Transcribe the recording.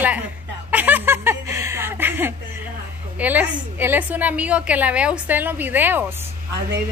Él es un amigo que la ve a usted en los videos. Ah, de